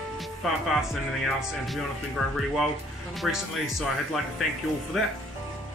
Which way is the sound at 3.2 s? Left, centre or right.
Centre.